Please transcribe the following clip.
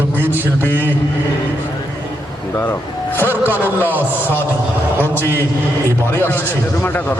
সঙ্গীত শিল্পী ফোরকানুল্লাহ সাদি মঞ্চে এবারে আসছে। রুমালটা ধরো।